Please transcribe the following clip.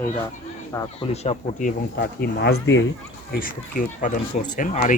এরা খলিশা, পুঁটি এবং টাকি মাছ দিয়েই এই শুটকি উৎপাদন করছেন। আর।